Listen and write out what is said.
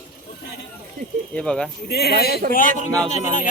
हे बघा. अजून आम्ही.